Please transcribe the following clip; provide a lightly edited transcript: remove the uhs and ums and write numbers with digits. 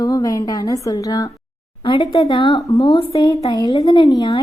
வேண்டான்னு சொல்கிறான். அடுத்ததா மோசே தான் எழுதின நியாய